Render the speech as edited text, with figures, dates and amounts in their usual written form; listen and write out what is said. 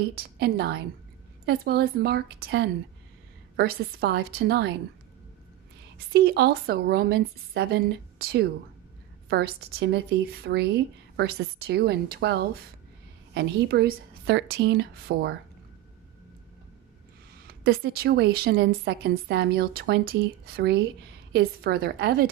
8 and 9, as well as Mark 10, verses 5 to 9. See also Romans 7:2, 1 Timothy 3, verses 2 and 12, and Hebrews 13:4. The situation in 2 Samuel 23 is further evident.